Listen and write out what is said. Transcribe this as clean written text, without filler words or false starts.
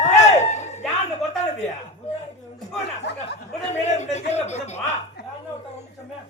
ఏయ్, యాన్న కొట్టాలి. భుజం మీద.